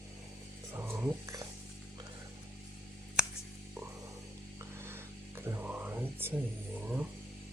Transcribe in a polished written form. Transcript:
Так. Відкривається, є.